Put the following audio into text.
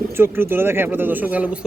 চোখ ধরে দেখাই আপনাদের দর্শক, তাহলে বুঝতে।